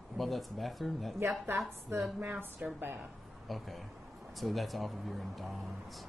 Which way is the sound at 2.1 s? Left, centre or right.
Right.